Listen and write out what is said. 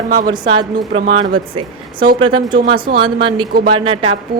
વરસાદનું પ્રમાણ વધશે. સૌપ્રથમ ચોમાસું આંદામાન નિકોબારના ટાપુ.